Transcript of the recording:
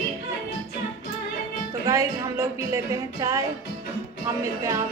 तो गाइस हम लोग पी लेते हैं चाय, हम मिलते हैं।